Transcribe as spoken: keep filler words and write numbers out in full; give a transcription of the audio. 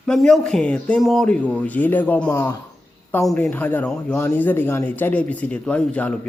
မမြုပ်ခင်သင်္ဘောတွေကိုရေလယ်ခေါင်မှာသောင်တင်ထားကြတော့ရွာနီးစပ်တွေကနေကြိုက်တဲ့ပစ္စည်းတွေသွားယူကြလို့။